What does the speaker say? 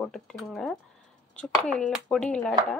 போட்டுக்கோங்க. சுக்கு இல்லை பொடி இல்லாட்டா.